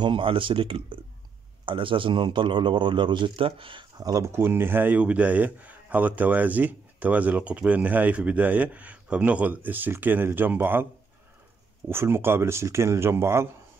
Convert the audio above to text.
هم على سلك على أساس انه نطلعه لبرا للروزيتا. هذا بكون نهاية وبداية، هذا التوازي، توازي للقطبين، نهاية في بداية. فبناخذ السلكين اللي جنب بعض وفي المقابل السلكين اللي جنب بعض.